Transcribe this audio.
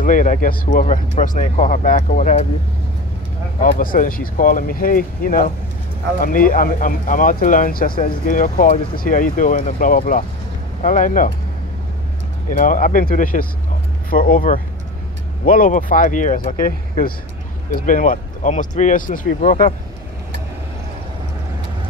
Later, I guess whoever person ain't call her back or what have you. All of a sudden she's calling me, hey, you know, I'm out to lunch. I said, just give me a call just to see how you doing and blah, blah, blah. I'm like, no. You know, I've been through this shit for well over 5 years, okay? Because it's been, what, almost 3 years since we broke up?